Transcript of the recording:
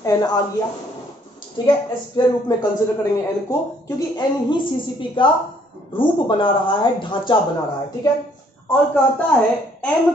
N आ गया, ठीक है। स्फीयर रूप में कंसीडर करेंगे एन को, क्योंकि एन ही सीसीपी का रूप बना रहा है, ढांचा बना रहा है, ठीक है। और कहता है एम।